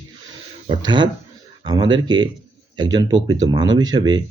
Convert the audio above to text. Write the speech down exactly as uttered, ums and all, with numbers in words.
অর্থাৎ আমাদেরকে একজন প্রকৃত মানব হিসাবে।